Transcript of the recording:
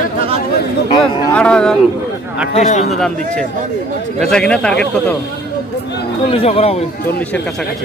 8,000। 38 পর্যন্ত দাম দিচ্ছে। বেচা কিনা টার্গেট কত? 40 করা। 40-এর কাছাকাছি।